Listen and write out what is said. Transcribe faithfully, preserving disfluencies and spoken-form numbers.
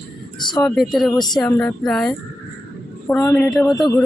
সব ভেতরে বসে আমরা প্রায় পনেরো মিনিটের মতো ঘুরে।